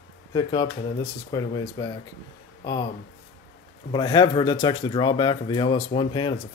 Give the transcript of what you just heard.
pickup, and then this is quite a ways back. But I have heard that's actually the drawback of the LS1 pan, is the